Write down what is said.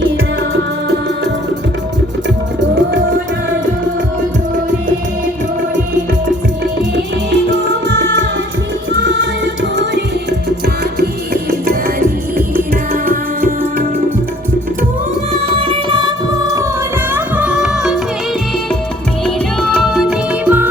না।